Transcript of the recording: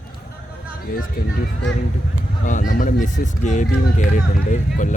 Guys 24 നമ്മുടെ Mrs ജെബിയും കയറിയിട്ടുണ്ട്. കൊല്ലം.